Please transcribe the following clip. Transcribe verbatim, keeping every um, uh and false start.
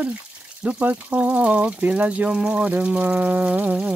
după copilaj eu mor, mă.